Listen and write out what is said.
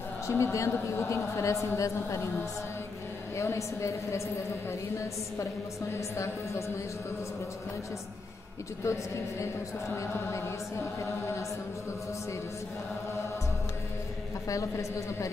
Time Dendo Yugen oferecem 10 lamparinas. Elna e Sibeli oferecem 10 lamparinas para a remoção de obstáculos das mães de todos os praticantes e de todos que enfrentam o sofrimento da velhice e pela iluminação de todos os seres. Rafaela oferece duas lamparinas.